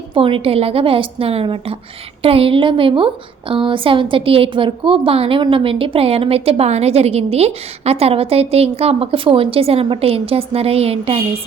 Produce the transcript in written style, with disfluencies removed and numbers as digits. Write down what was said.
Ponytail లాగా వేస్తున్నాను అనమాట. ట్రైన్లో మేము 7:38 వరకు బాగానే ఉన్నామండి. ప్రయాణం అయితే బాగానే జరిగింది. ఆ తర్వాత అయితే ఇంకా అమ్మకి ఫోన్ చేశాను అనమాట, ఏం చేస్తున్నారా ఏంటి అనేసి.